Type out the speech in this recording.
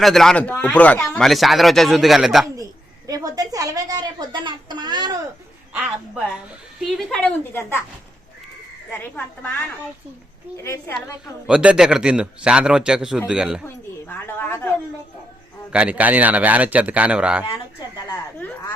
ఆనొద్దు, ఆనొద్దు, ఇప్పుడు కాదు, మళ్ళీ సాయంత్రం వచ్చా చూద్దు కానీ దా. రేపు పొద్దున్న సెలవేగా, రేపు పొద్దున్న అత్తమాను టీవీ కాడే ఉంది కదా. రేపు అత్తమాను, రేపు సెలవు ఎక్కడ ఉంది? వద్దొద్దు, ఎక్కడ తిందు, సాయంత్రం వచ్చాక చూద్దు కానీ. పోయింది వాళ్ళు ఆగరు. కానీ కానీ నాన్న, వ్యాన్ వచ్చేది కానివ్వరా. వ్యాన్ వచ్చేది అలా.